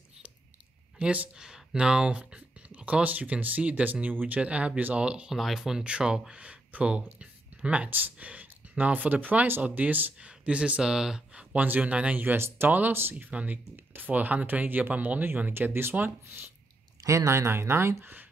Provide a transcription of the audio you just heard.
Yes, now of course you can see there's a new widget app. This is all on iPhone 12 Pro Max. Now for the price of this, this is a 1099 US dollars. If you want to, for 120 gigabyte model, you want to get this one, and 999.